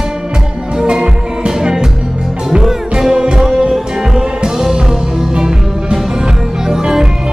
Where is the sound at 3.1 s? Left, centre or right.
Centre.